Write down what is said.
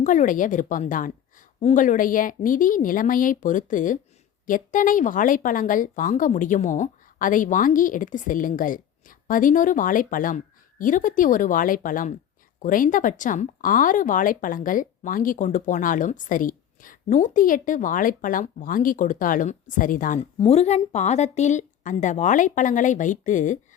உங்களுடைய விருப்பம்தான். உங்களுடைய நிதி நிலைமையை பொறுத்து எத்தனை வாழைப்பழங்கள் வாங்க முடியுமோ அதை வாங்கி எடுத்து செல்லுங்கள். 11 வாழைப்பழம், 21 வாழைப்பழம், குறைந்தபட்சம் 6 வாழைப்பழங்கள் வாங்கி கொண்டு போனாலும் சரி, 108 வாழைப்பழம் வாங்கி கொடுத்தாலும் சரிதான். முருகன் பாதத்தில் அந்த வாழைப்பழங்களை வைத்து